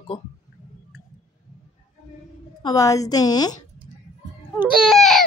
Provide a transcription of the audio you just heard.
को आवाज़ दें।